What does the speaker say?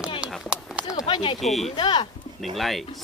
นะครับ ชื่อพ่อใหญ่ถมเด้อ 1 ไร่